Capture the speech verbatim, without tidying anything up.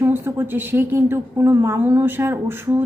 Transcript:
সমস্ত করছে, সে কিন্তু কোনো মা মনসার ওষুধ।